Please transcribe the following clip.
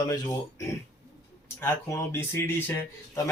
તમે જુઓ, આ ખૂણો બીસીડી છે. તમે.